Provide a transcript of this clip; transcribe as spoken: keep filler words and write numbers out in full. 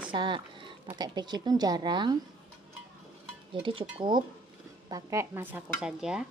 Bisa pakai peci itu jarang, jadi cukup pakai Masako saja.